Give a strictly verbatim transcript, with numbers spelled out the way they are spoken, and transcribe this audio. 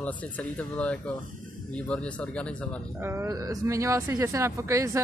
Vlastně celý to bylo jako výborně zorganizovaný. Zmiňoval jsi, že jsi na pokoji s